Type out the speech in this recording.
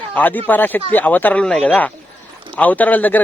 ఆది పరాశక్తి అవతారాలు ఉన్నాయి కదా, అవతారాల దగ్గర.